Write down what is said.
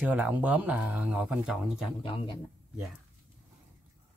Xưa là ông bướm là ngồi khoanh tròn như vậy. Tròn vậy. Dạ.